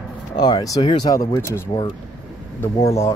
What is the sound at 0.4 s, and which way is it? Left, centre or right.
Speech, centre.